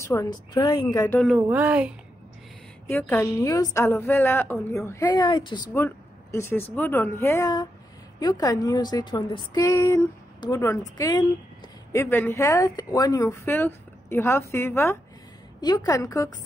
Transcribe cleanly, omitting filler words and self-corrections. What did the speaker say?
This one's drying, I don't know why. You can use aloe vera on your hair. It is good. It is good on hair. You can use it on the skin, good on skin, even health. When you feel you have fever, you can cook.